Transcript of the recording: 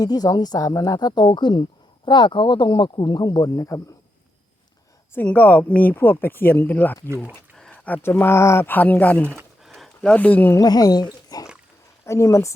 ที่สองที่สามแล้วนะ ถ้าโตขึ้นรากเขาก็ต้องมาคลุมข้างบนนะครับ ซึ่งก็มีพวกตะเคียนเป็นหลักอยู่ อาจจะมาพันกัน แล้วดึงไม่ให้ ไอ้นี่มัน